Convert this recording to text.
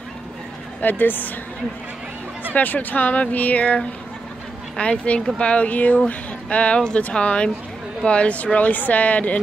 At this special time of year, I think about you all the time, but it's really sad. And